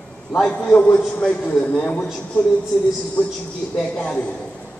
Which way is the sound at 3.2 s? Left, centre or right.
Left.